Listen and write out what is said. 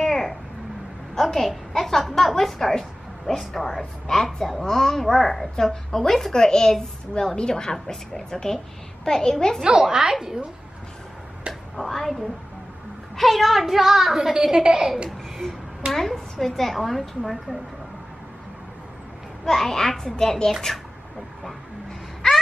Okay, let's talk about whiskers. Whiskers, that's a long word. So a whisker is, well, we don't have whiskers, okay? But a whisker. No, I do. Oh, I do. Hey, don't draw! Once with the orange marker. But I accidentally like that.